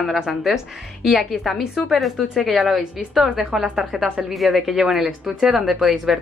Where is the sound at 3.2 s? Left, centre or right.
Right.